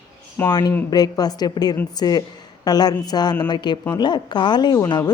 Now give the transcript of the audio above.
Morning breakfast எப்படி இருந்துச்சு, நல்லா இருந்துச்சா, அந்த மாதிரி கேட்போம்ல. காலை உணவு.